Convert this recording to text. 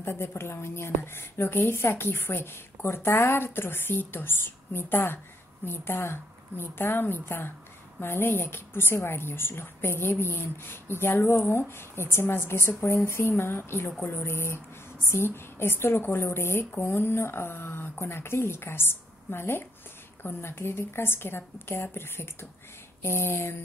De por la mañana. Lo que hice aquí fue cortar trocitos, mitad, mitad, mitad, mitad, ¿vale? Y aquí puse varios, los pegué bien y ya luego eché más gesso por encima y lo coloreé, ¿sí? Esto lo coloreé con acrílicas, ¿vale? Con acrílicas queda perfecto.